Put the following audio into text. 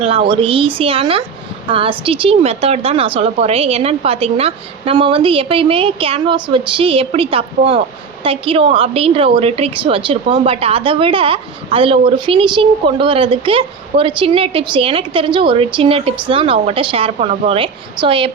ஒரு ஈஸியான stitching method தான் நான் சொல்ல போகிறேன். என்னென்னு பார்த்தீங்கன்னா, நம்ம வந்து எப்பயுமே கேன்வாஸ் வச்சு எப்படி தைப்போம், தைக்கிறோம் அப்படின்ற ஒரு ட்ரிக்ஸ் வச்சுருப்போம். பட் அதை விட அதில் ஒரு ஃபினிஷிங் கொண்டு வர்றதுக்கு ஒரு சின்ன டிப்ஸ், எனக்கு தெரிஞ்ச ஒரு சின்ன டிப்ஸ் தான் நான் உங்கள்கிட்ட ஷேர் பண்ண போகிறேன். ஸோ.